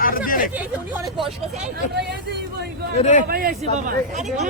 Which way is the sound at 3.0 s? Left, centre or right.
Left.